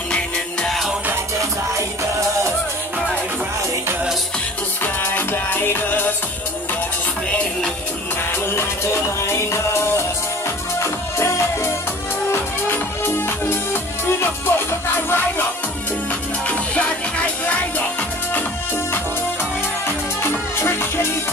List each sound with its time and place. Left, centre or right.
0.1 s music: centre
1.4 s music: right
4.8 s music: left
7.2 s music: centre
9.2 s music: left
16.4 s music: left
20.2 s music: left